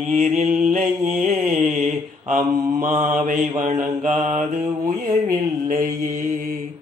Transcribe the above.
உயிரில்லையே, அம்மாவை வணங்காது உயர்வில்லையே.